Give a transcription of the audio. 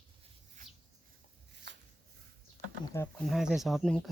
นะครับคันให้ใส่สอบหนึ่ง